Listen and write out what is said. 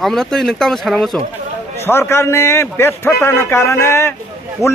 Amno twi nwng tamo sana muchung? Sorkarni berthotani karone.